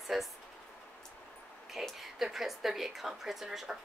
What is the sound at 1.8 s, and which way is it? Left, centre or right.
Speech, centre.